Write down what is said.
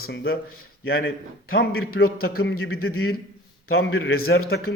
Yani tam bir pilot takım gibi de değil, tam bir rezerv takım.